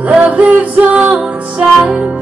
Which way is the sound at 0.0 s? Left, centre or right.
Right.